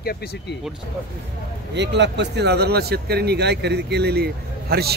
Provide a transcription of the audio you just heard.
Capacity. 1,35,000ला शेतकऱ्यांनी गाय खरेदी केलेली आहे. हर्ष.